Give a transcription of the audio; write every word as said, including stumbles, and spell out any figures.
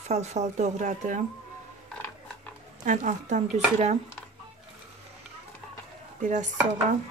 Fal-fal doğradım. Ən altdan düzürəm. Biraz soğan.